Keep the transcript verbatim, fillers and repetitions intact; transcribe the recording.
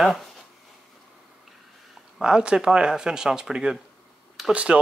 Yeah. I would say probably a half inch sounds pretty good. But still,